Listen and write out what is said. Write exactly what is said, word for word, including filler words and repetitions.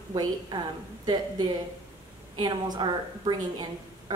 Weight um, that the animals are bringing in.